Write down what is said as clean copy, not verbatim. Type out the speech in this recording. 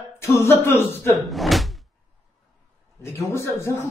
تىللاپ تويغۇزۇپتىم. لېكىنغۇ سەن ئۆزۈڭ خېلى.